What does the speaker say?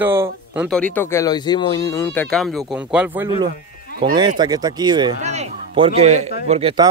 Un torito que lo hicimos en un intercambio. ¿Con cuál fue, Lulo? Con esta que está aquí, ve. Porque está.